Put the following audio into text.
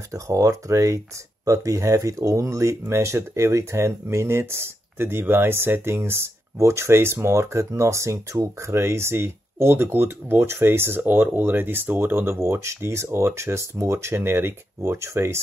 The heart rate, but we have it only measured every 10 minutes. The device settings, Watchface market, nothing too crazy. All the good watch faces are already stored on the watch. These are just more generic watch faces.